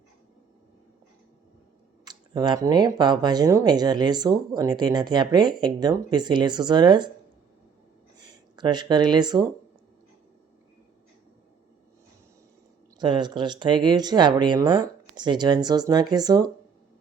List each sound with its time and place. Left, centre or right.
2.0 s speech: centre
8.2 s speech: centre
13.0 s speech: centre